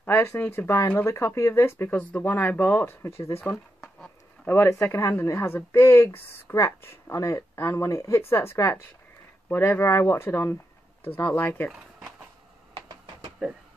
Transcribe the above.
I actually need to buy another copy of this because the one I bought, which is this one, I bought it second hand and it has a big scratch on it, and when it hits that scratch, whatever I watch it on does not like it. But